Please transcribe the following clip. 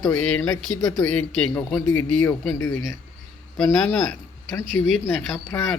ตัวเองและคิดว่าตัวเองเก่งกว่าคนอื่นดีกว่าคนอื่นเนี่ย เพราะนั้นอ่ะทั้งชีวิตนะครับพลาด